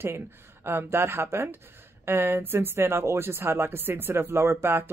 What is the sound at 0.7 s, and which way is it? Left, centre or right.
Speech, right.